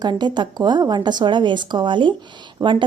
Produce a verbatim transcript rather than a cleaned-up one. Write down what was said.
కంటే తక్కువ వంట సోడా వేసుకోవాలి. వంట.